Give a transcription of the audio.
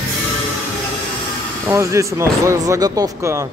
Ну, а здесь у нас заготовка.